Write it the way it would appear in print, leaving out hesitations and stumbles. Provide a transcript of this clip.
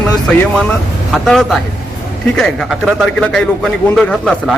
संयमानं हाताळत आहेत. ठीक आहे, 11 तारखेला काही लोकांनी गोंधळ घातला असेल.